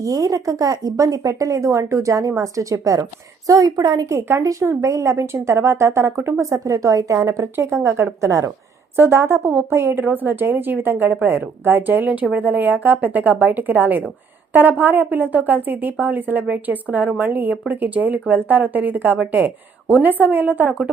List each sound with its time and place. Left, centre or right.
0.0 s speech: right
4.1 s a woman's voice: right
6.5 s speech: right
7.5 s a woman's voice: right